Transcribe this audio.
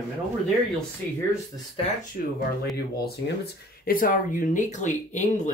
And over there you'll see, here's the statue of Our Lady of Walsingham. It's our uniquely English.